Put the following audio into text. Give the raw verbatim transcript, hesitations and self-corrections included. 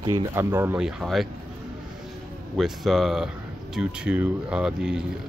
Being abnormally high with uh, due to uh, the